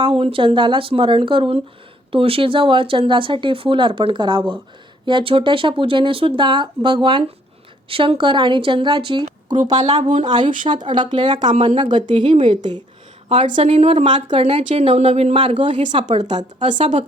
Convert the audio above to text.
पाहून चंद्राला स्मरण करून तुळशीजवळ चंद्रासाठी फूल अर्पण करावं. या छोट्याशा पूजेने सुद्धा भगवान शंकर आणि चंद्राची कृपा लाभून आयुष्यात अडकलेल्या कामांना गतीही मिळते. अडचणींवर मात करण्याचे नवनवीन मार्ग हे सापडतात. असा.